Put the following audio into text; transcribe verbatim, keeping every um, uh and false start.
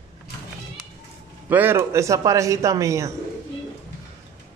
Pero esa parejita mía.